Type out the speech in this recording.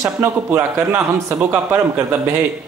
सपनों को पूरा करना हम सबों का परम कर्तव्य है।